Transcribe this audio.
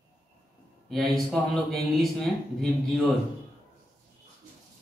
या इसको हम लोग इंग्लिश में विबग्योर।